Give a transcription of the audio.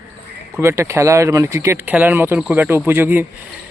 খুব একটা খেলার, মানে ক্রিকেট খেলার মতন খুব একটা উপযোগী।